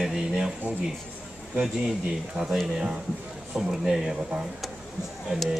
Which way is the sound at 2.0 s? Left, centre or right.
Centre.